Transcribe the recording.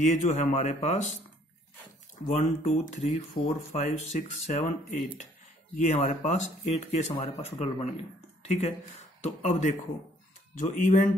ये जो है हमारे पास 1 2 3 4 5 6 7 8, ये हमारे पास 8 केस हमारे पास टोटल बन गए। ठीक है, तो अब देखो जो इवेंट।